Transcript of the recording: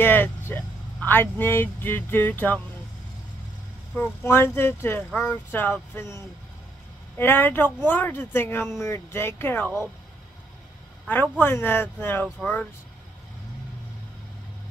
Yes, I need to do something. For one, this is her stuff, and I don't want her to think I'm going to take it all. I don't want nothing of hers.